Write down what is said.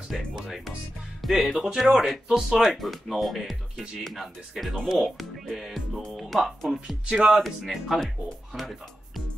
でございます。で、こちらはレッドストライプの、生地なんですけれども、まあ、このピッチがですね、かなりこう離れた。